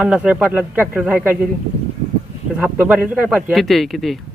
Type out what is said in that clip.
अण्णासाहेब पाटलाचं ट्रॅक्टरचं आहे काहीतरी, त्याचा हप्ता भरायचं काय पाच. किती आहे, किती आहे?